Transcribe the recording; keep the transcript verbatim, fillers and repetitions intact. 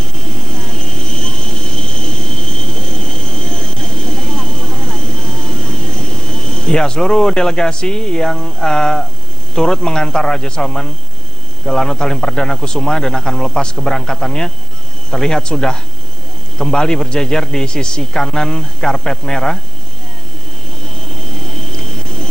Ya, seluruh delegasi yang uh, turut mengantar Raja Salman ke Lanud Halim Perdana Kusuma dan akan melepas keberangkatannya terlihat sudah kembali berjejer di sisi kanan karpet merah.